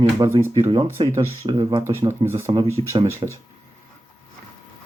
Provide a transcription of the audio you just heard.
Jest bardzo inspirujący i też warto się nad tym zastanowić i przemyśleć.